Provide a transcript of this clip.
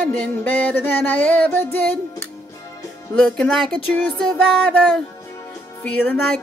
Better than I ever did. Looking like a true survivor, feeling like